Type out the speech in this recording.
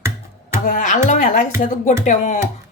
అల్లం ఎలాగ సెదగొట్టామో.